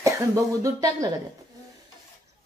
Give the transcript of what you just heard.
बघू, दूध टाकलं का त्यात?